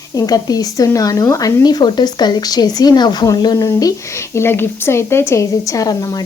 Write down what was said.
ఇంకా తీస్తున్నాను. అన్ని ఫొటోస్ కలెక్ట్ చేసి నా ఫోన్లో నుండి ఇలా గిఫ్ట్స్ అయితే చేసి ఇచ్చారన్నమాట.